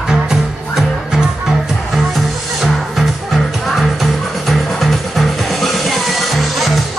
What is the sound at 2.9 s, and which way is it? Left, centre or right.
Music, centre.